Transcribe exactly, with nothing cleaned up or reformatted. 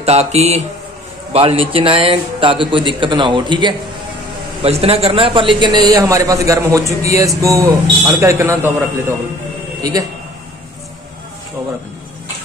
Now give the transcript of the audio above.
ताकि बाल नीचे ना आए, ताकि कोई दिक्कत ना हो, ठीक है। बस इतना करना है। पर लेकिन ये हमारे पास गर्म हो चुकी है, इसको हल्का करना तो रख लेता हूँ, ठीक है, तो रख।